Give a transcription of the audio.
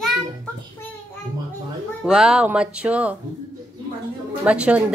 Wow, macho. Macho.